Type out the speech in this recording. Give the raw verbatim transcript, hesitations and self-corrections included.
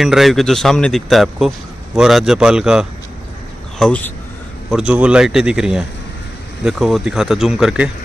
Drive के जो सामने दिखता है आपको वो राज्यपाल का हाउस, और जो वो लाइटें दिख रही हैं देखो वो दिखाता जूम करके।